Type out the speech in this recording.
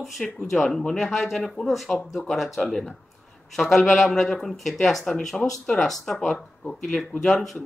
সে কূজন, মনে হয় যেন কোনো শব্দ করা চলে না। সকালবেলা আমরা যখন খেতে আসতাম, এই সমস্ত রাস্তা পথ কোকিলের কূজন শুনতে।